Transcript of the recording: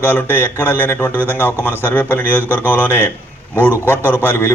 ఉంటే ఎక్కడ లేనటువంటి విధంగా ఒక మన సర్వేపల్లి నియోజకవర్గంలోనే 3 కోట్ల రూపాయలు విలువ.